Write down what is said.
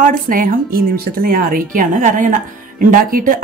സ്നേഹം ഈ നിമിഷത്തിൽ ഞാൻ അറിയിക്കുകയാണ്. കാരണം ഞാൻ ഉണ്ടാക്കിയിട്ട്